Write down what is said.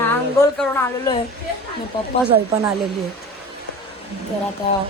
आंघोळ करून आलेलो आहे आणि पप्पा साहेब पण आलेली आहेत. तर आता.